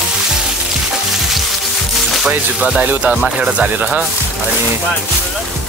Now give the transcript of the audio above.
जुप्पै जुप्पा दाइले उता माथिबाट झालिरह अनि।